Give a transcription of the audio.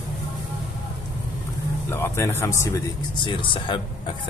لو أعطينا 5 بدي يصير السحب أكثر.